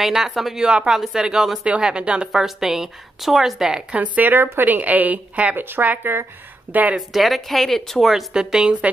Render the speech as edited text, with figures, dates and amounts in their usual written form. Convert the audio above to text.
May not. Some of you all probably set a goal and still haven't done the first thing towards that. Consider putting a habit tracker that is dedicated towards the things that